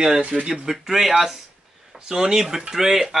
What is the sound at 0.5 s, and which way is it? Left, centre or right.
Speech, centre.